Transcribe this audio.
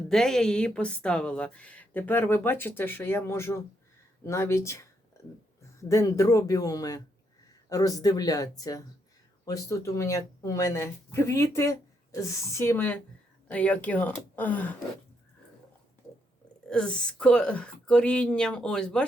Де я її поставила? Тепер ви бачите, що я можу навіть дендробіуми роздивлятися. Ось тут у мене квіти з цими, як його, з корінням. Ось, бачите?